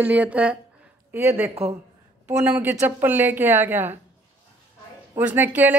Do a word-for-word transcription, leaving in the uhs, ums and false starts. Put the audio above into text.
लिए तो ये देखो, पूनम की चप्पल लेके आ गया। उसने केले।